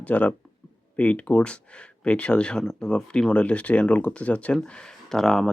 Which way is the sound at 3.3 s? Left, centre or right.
Left.